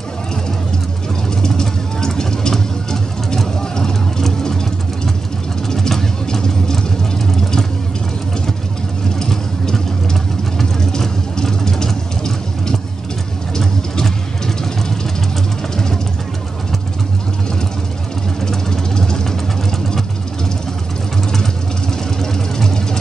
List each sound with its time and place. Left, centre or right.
1.4 s vehicle: centre
5.8 s vehicle: centre
9.2 s vehicle: centre
13.6 s vehicle: centre
18.5 s vehicle: centre